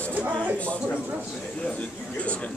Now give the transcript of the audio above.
Just getting.